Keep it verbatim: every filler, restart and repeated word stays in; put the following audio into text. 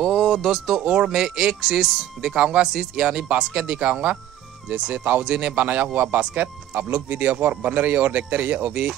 तो दोस्तों और मैं एक चीज दिखाऊंगा, चीज यानी बास्केट दिखाऊंगा, जैसे ताऊजी ने बनाया हुआ बास्केट। आप लोग वीडियो पर बन रही है और देखते रहिए। अभी।